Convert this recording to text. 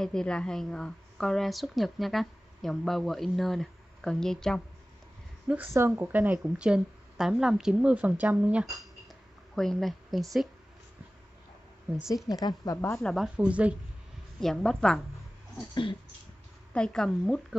Thì là hàng Cora xuất Nhật nha các anh, dòng Power Inner nè, cần dây trong. Nước sơn của cây này cũng trên 85-90% luôn nha. Khoen đây, khoen xích. Khoen xích nha các anh, và bát là bát Fuji, dạng bát vặn. Tay cầm mút.